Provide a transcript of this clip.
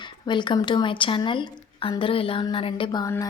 Welcome to my channel. అందరూ ఎలా ఉన్నారండి? బాగున్నారు?